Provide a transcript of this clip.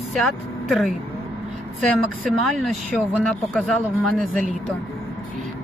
53. Це максимально, що вона показала в мене за літо.